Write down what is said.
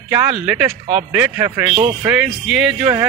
क्या latest update है friends. तो फ्रेंड्स ये जो है